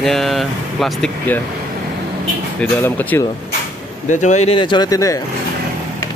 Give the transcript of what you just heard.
Plastik ya, di dalam kecil. Dia coba ini deh, coretin deh.